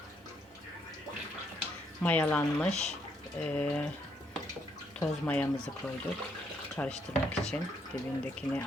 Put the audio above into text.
Mayalanmış toz mayamızı koyduk. Karıştırmak için dibindekini.